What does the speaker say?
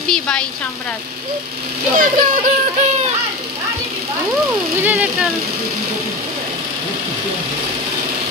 Biba aici în braț. Uite că...